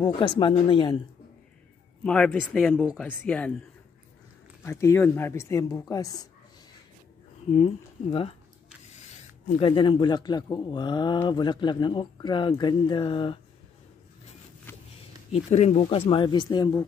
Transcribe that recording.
Bukas mano na yan. Ma-harvest na yan bukas. Yan. Pati yun, ma-harvest na yan bukas. Diba? Ang ganda ng bulaklak ko. Wow, bulaklak ng okra. Ganda. Ito rin bukas, ma-harvest na yan bukas.